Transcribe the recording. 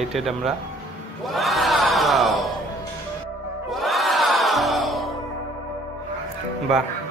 আমরা। বাহ।